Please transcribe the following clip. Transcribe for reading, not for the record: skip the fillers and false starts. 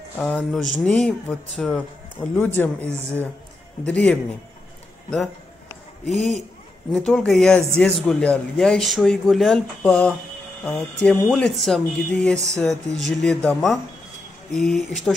Нужны вот людям из деревни, да. И не только я здесь гулял, я еще и гулял по тем улицам, где есть эти жилые дома. И что